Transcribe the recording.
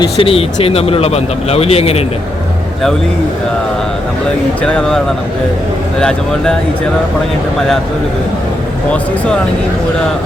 മനുഷ്യനും ഈച്ചയും തമ്മിലുള്ള ബന്ധം. ലൗലി എങ്ങനെയുണ്ട്? ലവ്ലി, നമ്മൾ ഈച്ചയുടെ കഥ പറയണം. നമുക്ക് രാജമൗലിയുടെ ഈച്ചയുടെ പടം കഴിഞ്ഞിട്ട് മലയാളത്തിലൊരു ഇത് പോസിറ്റീവ്സ് പറയുകയാണെങ്കിൽ മൂല.